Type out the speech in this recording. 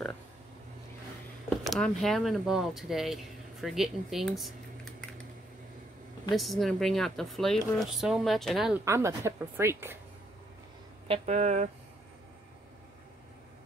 I'm having a ball today, forgetting things. This is going to bring out the flavor so much, and I'm a pepper freak. Pepper.